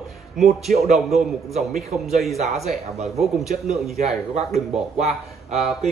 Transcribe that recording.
1 triệu đồng thôi, một dòng mic không dây giá rẻ và vô cùng chất lượng như thế này, các bác đừng bỏ qua. Cây.